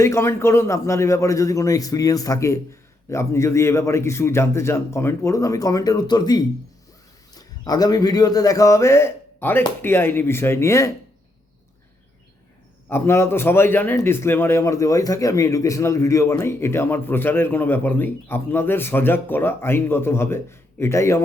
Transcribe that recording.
Comment করুন, আপনার এ ব্যাপারে যদি কোনো এক্সপিরিয়েন্স থাকে, আপনি যদি এ ব্যাপারে কিছু জানতে চান কমেন্ট করুন, আমি কমেন্টের উত্তর দিই। আগামী ভিডিওতে দেখা হবে আরেকটি আইনি বিষয় নিয়ে। আপনারা তো সবাই জানেন, ডিসক্লেমারে আমার দেওয়াই থাকে, আমি এডুকেশনাল ভিডিও বানাই, এটা আমার প্রচারের কোনো ব্যাপার নেই। আপনাদের সজাগ করা আইনগতভাবে, এটাই আমার।